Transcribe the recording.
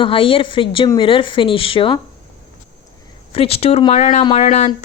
Haier fridge mirror finish. Fridge tour ಮಾಡೋಣ ಮಾಡೋಣ ಅಂತ.